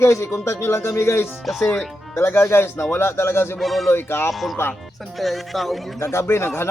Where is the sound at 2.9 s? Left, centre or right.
Left.